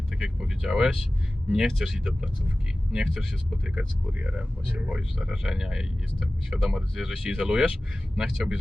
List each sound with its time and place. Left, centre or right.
0.1 s speech: centre
3.8 s speech: right
5.3 s speech: centre